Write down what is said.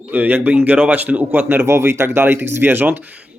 Jakby ingerować w ten układ nerwowy i tak dalej tych zwierząt.